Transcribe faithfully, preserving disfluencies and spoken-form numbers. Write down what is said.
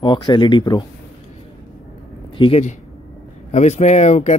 Aux L E D pro, ठीक है जी। अब इसमें।